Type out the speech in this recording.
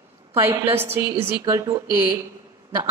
5 plus 3 is equal to 8. The